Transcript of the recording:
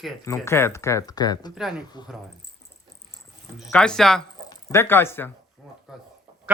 Кет, кет. Ну, Кет, кет, кет. Ну, пряник грає. Кася! Де Кася? От, Кася.